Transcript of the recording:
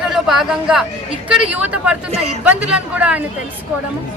భాగంగా ఇక్కడ యువత పడుతున్న ఇబ్బందులను కూడా ఆయన తెలుసుకోవడము.